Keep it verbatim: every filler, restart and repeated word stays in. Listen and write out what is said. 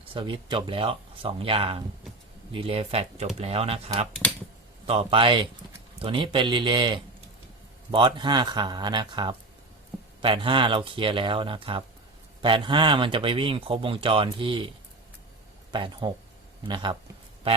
สวิตช์จบแล้ว สอง อย่าง รีเลย์แฟลชจบแล้วนะครับ ต่อไปตัวนี้เป็นรีเลย์ บอสห้าขานะครับ แปดสิบห้า เราเคลียร์แล้วนะครับ แปดสิบห้า มันจะไปวิ่งครบวงจรที่ แปดสิบหก นะครับ